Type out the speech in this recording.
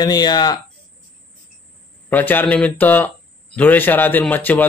यांनी या प्रचारनिमित्त धुळे शहरातील मच्छी.